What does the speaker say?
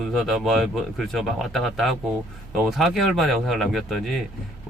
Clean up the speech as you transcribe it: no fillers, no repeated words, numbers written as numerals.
문서다 뭐 그렇죠. 막 왔다 갔다 하고 너무 4개월 만에 영상을 남겼더니.